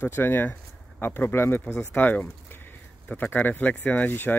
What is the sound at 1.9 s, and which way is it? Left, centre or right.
Speech, left.